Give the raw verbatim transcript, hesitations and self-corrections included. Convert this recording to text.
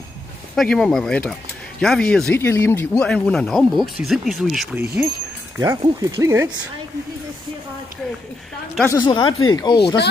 Na, gehen wir mal weiter. Ja, wie ihr seht, ihr Lieben, die Ureinwohner Naumburgs, die sind nicht so gesprächig. Ja, huch, hier klingelt's. Eigentlich ist hier Radweg. Ich Das ist ein Radweg. Oh, das